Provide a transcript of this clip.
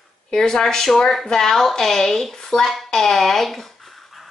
Here's our short vowel A, flag.